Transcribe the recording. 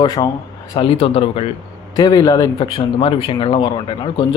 தோஷம், சளி தொந்தரவுகள், தேவையில்லாத இன்ஃபெக்ஷன், இந்த மாதிரி விஷயங்கள்லாம் வரும். இன்றைய நாள் கொஞ்சம்.